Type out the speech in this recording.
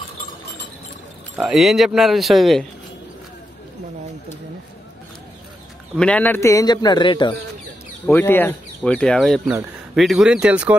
ఏం చెప్పినారు ఇవి? మీ నాన్న అడిగితే ఏం చెప్పినాడు రేటు? 1.50 చెప్పినాడు. వీటి గురించి తెలుసుకోవాలి.